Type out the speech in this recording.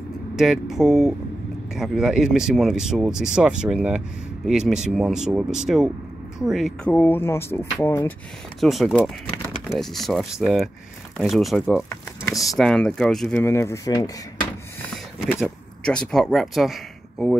Deadpool, happy with that. He's missing one of his swords. His scythes are in there, but he is missing one sword, but still pretty cool. Nice little find. He's also got, there's his scythes there, and he's also got a stand that goes with him and everything. Picked up Jurassic Park Raptor, always.